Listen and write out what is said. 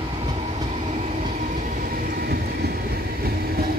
(no speech)